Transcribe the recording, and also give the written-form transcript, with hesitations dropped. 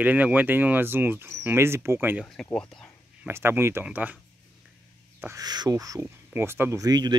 Ele ainda aguenta ainda um mês e pouco ainda, sem cortar. Mas tá bonitão, tá? Tá show, show. Gostar do vídeo,